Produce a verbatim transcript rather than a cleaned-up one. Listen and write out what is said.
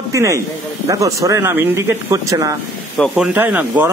নেই। দেখো psorinum indicate করছে না, তো কোনটাই না গরম।